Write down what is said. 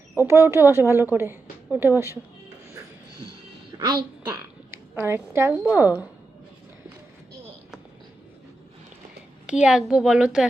উপরে উঠে বসো, ভালো করে উঠে বসো। আরেকটা। আর একটা আঁকবো? কি আঁকবো বলো তো?